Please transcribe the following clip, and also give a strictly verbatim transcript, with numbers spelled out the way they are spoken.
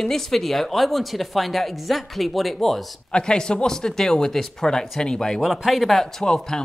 In this video, I wanted to find out exactly what it was. Okay, so what's the deal with this product anyway? Well, I paid about twelve pounds.